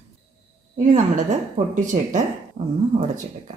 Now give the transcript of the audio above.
ഇനി നമ്മളത് പൊട്ടിച്ചിട്ട് ഒന്ന് ഉടച്ചെടുക്കാം.